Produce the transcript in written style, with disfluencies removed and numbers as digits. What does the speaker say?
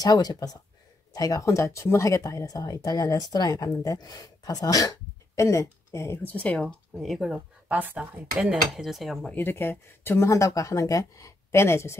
하고 싶어서 자기가 혼자 주문하겠다 이래서 이탈리안 레스토랑에 갔는데 가서 penne, 예, 이거 주세요. 예, 이걸로 파스타, 예, penne 해주세요. 뭐 이렇게 주문한다고 하는 게 penne 주세요.